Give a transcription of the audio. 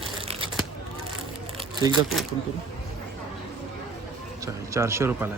ते एकदा ओपन करू. अच्छा, 400 रुपयाला.